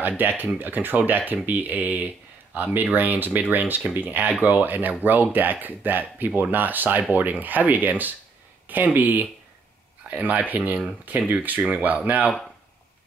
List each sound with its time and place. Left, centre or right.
0.2 s speech: right